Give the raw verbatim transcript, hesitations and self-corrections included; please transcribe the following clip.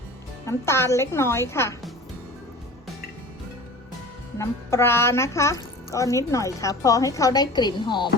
น้ำตาลเล็กน้อยค่ะ น้ำปลานะคะ ก็นิดหน่อยค่ะ พอให้เขาได้กลิ่นหอม